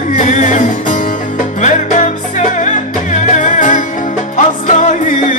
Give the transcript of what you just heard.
Vermem seni Azrail.